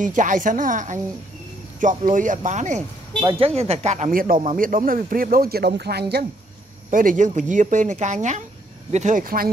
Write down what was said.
ចាយសិនណាអញជាប់លុយអត់បានទេ។ បើអញ្ចឹងយើងត្រូវកាត់អាមាសដុំ។ អាមាសដុំនេះវាប្រៀបដូចជាដុំខ្លាញ់អញ្ចឹង ពេលដែលយើងពជាពេលនៃការញ៉ាំ វាធ្វើឲ្យខ្លាញ់។